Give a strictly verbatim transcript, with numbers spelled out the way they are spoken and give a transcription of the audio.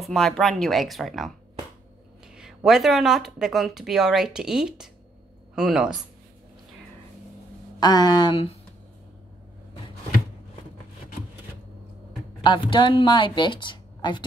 My brand new eggs right now. Whether or not they're going to be all right to eat, who knows? Um, I've done my bit. I've